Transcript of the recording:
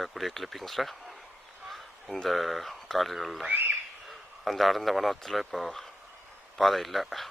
கூடிய கிளிப்பிங்ஸில் இந்த காடுகளில் அந்த அடர்ந்த வனத்தில் இப்போ பாதை இல்லை.